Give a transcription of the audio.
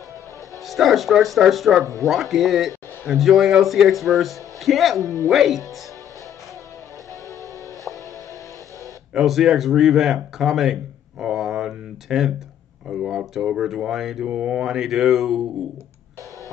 Starstruck, Starstruck, Rocket. Enjoy LCX verse. Can't wait. LCX revamp coming on 10th of October 2022.